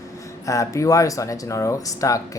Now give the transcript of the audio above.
အဲပြီးသွားပြီဆိုတော့လည်းကျွန်တော်တို့ start.